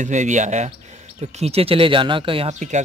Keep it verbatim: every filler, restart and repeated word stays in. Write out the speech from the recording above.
में भी आया है। तो खींचे चले जाना का यहाँ पे क्या।